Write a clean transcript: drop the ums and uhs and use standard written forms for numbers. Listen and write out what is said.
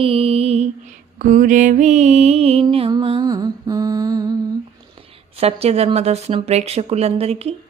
గురవే నమః. సత్యధర్మ దర్శనం ప్రేక్షకులందరికీ.